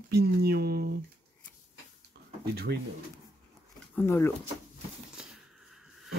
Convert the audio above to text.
Pignon. Et Drino. En holo.